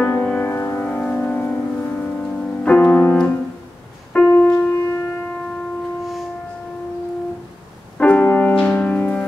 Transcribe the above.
(no speech)